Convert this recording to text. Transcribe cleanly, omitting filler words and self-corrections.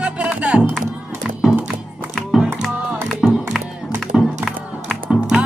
பிறந்தார்.